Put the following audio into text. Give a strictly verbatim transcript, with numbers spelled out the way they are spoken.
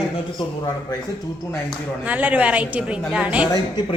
ഇരുന്നൂറ്റി തൊണ്ണൂറാണ് price two two nine zero ആണ് നല്ലൊരു variety print ആണ്. വെറൈറ്റി.